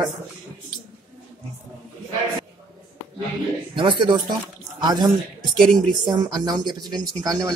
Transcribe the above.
नमस्ते दोस्तों, आज हम स्केयरिंग ब्रिज से हम अननोन कैपेसिटेंस निकालने वाले।